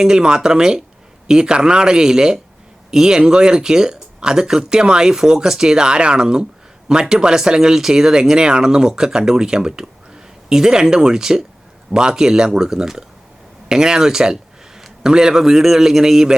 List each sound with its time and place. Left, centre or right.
0.0 s speech: centre